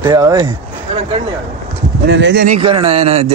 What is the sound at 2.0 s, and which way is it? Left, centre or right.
Speech, right.